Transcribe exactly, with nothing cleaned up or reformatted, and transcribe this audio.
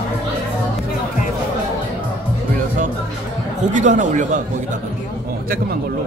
올려서 고기도 하나 올려봐, 거기다가. 어, 쬐끄만 걸로.